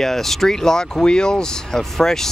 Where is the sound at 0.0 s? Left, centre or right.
Centre.